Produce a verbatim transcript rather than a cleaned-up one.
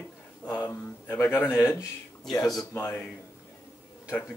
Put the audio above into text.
Um, have I got an edge? Yes. Because of my technical